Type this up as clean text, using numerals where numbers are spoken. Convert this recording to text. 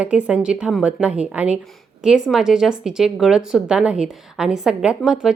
केसांची थांबत नाही आणि केस माझे जास्तीचे गळतसुद्धा नाहीत. आणि सगळ्यात महत्त्वाची.